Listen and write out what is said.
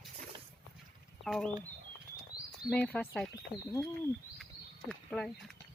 เอา แม่ฟ้าใสไปผูกนู่น ผูกใกล้ค่ะ